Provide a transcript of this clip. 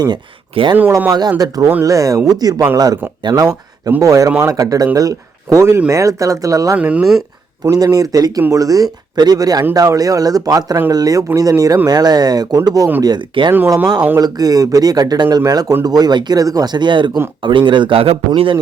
Can மூலமாக அந்த ட்ரோனில் ஊற்றிருப்பாங்களா இருக்கும். ஏன்னா ரொம்ப உயரமான கட்டிடங்கள், கோவில் மேல்தளத்துலலாம் நின்று புனித நீர் தெளிக்கும் பொழுது பெரிய பெரிய அண்டாவிலையோ அல்லது பாத்திரங்கள்லையோ புனித நீரை மேலே கொண்டு போக முடியாது. கேன் மூலமாக அவங்களுக்கு பெரிய கட்டிடங்கள் மேலே கொண்டு போய் வைக்கிறதுக்கு வசதியாக இருக்கும் அப்படிங்கிறதுக்காக புனித